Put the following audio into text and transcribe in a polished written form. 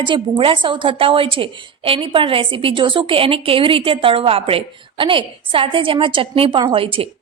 જે ભૂંગળા સર્વ થતા હોય છે એની પણ રેસીપી જોશું કે એને કેવી રીતે તળવા આપણે, અને સાથે જ એમાં ચટણી પણ હોય છે.